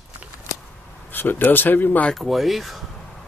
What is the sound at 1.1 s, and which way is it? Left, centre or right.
Speech, left.